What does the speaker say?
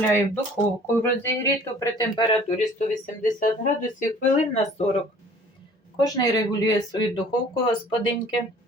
В духовку розігріту при температурі 180 градусів хвилин на 40. Кожний регулює свою духовку, господиньки.